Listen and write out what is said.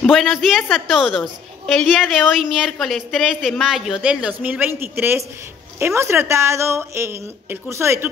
Buenos días a todos. El día de hoy, miércoles 3 de mayo del 2023, hemos tratado en el curso de